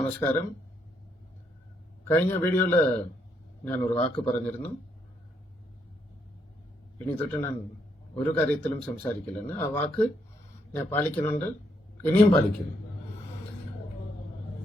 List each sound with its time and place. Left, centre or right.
0.0 s speech: centre
2.0 s speech: centre
7.2 s speech: centre